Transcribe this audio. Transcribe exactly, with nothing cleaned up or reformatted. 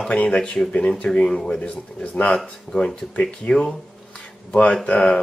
Company that you've been interviewing with is, is not going to pick you, but uh,